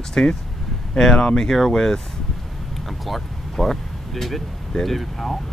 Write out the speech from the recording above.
16th, and I'm here with... I'm Clark. Clark. David. David. David Powell.